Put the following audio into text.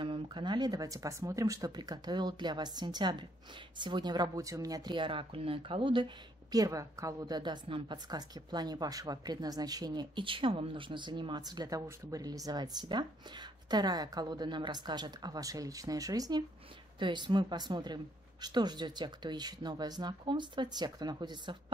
На моем канале. Давайте посмотрим, что приготовил для вас сентябрь. Сегодня в работе у меня три оракульные колоды. Первая колода даст нам подсказки в плане вашего предназначения и чем вам нужно заниматься для того, чтобы реализовать себя. Вторая колода нам расскажет о вашей личной жизни. То есть мы посмотрим, что ждет тех, кто ищет новое знакомство, тех, кто находится в